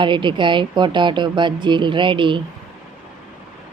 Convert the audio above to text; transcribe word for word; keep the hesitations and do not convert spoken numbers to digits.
అరటికాయ పొటాటో బజ్జీలు రెడీ.